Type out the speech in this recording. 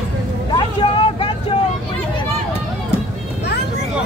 Gancho, gancho.